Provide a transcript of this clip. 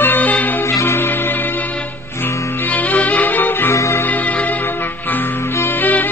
(no speech)